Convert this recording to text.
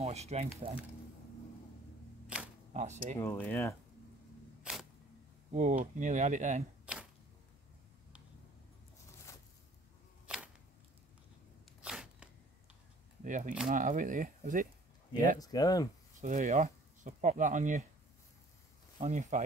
More strength then. That's it. Oh yeah. Whoa, you nearly had it then. Yeah, I think you might have it there. Is it? Yeah, it's going. So there you are. So pop that on your fire.